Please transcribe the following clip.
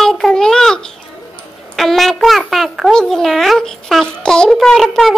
இருக்கும்ல. அம்மாக்கும் அப்பாவுக்கும் இது நான் ஃபர்ஸ்ட் டைம் போட போகிறேன்.